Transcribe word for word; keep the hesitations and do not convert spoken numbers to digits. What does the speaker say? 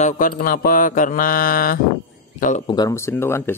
Lakukan kenapa? Karena kalau bongkar mesin itu kan biasanya.